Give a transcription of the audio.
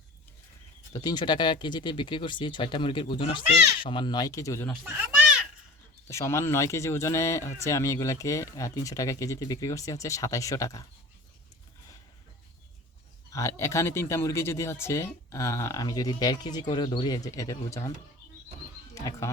তো 300 টাকা কেজিতে বিক্রি করছি, 6টা মুরগির ওজন আসছে সমান 9 কেজি ওজন আসছে। তো সমান 9 কেজি ওজনে হচ্ছে আমি এগুলাকে 300 টাকা কেজিতে বিক্রি করছি হচ্ছে 2700 টাকা। আর এখানে 3টা মুরগি যদি হচ্ছে আমি যদি 1.5 কেজি করে ধরি এদের ওজন, এখন।